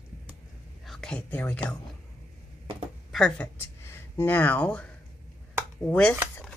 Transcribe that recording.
Okay, there we go. Perfect. Now, with